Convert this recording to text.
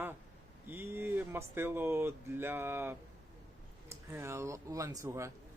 І мастило для ланцюга.